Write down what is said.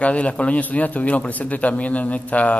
Acá de las Colonias Unidas estuvieron presentes también en esta